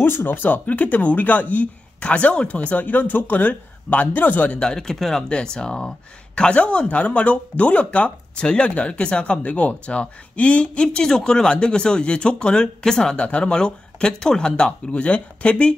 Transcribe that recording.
수는 없어. 그렇기 때문에 우리가 이 가정을 통해서 이런 조건을 만들어줘야 된다. 이렇게 표현하면 돼. 자, 가정은 다른 말로 노력과 전략이다. 이렇게 생각하면 되고, 자, 이 입지 조건을 만들기 위해서 이제 조건을 개선한다. 다른 말로 객토를 한다. 그리고 이제 퇴비